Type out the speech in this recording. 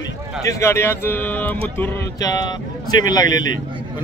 तीच गाडी आज मथुरच्या सेमीला लागलेली. पण.